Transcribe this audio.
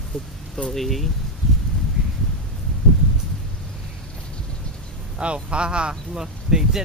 Hopefully. Oh, haha, look, they did.